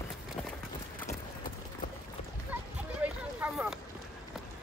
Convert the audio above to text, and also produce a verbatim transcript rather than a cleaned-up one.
Wait for the camera.